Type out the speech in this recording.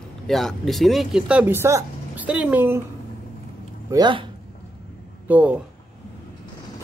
Ya, di sini kita bisa streaming. Tuh ya. Tuh.